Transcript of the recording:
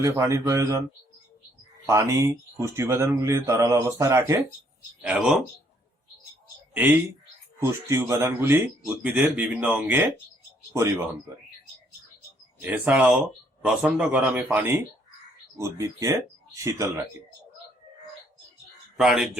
পানির প্রয়োজন। পানি পুষ্টি উপাদানগুলি তরল অবস্থায় রাখে এবং এই পুষ্টি উপাদানগুলি উদ্ভিদের বিভিন্ন অঙ্গে পরিবহন করে। এছাড়াও প্রচণ্ড গরমে পানি উদ্ভিদকে শীতল রাখে। প্রাণীর।